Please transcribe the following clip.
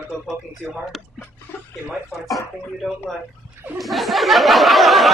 Go poking too hard. You might find something you don't like.